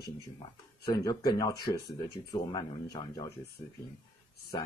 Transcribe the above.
性循环，所以你就更要确实的去做慢流音效应教学视频3。